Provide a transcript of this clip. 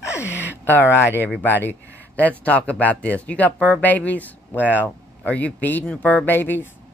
All right, everybody. Let's talk about this. You got fur babies? Well, are you feeding fur babies?